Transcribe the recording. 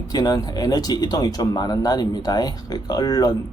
띠는 에너지 이동이 좀 많은 날입니다. 그러니까 언론.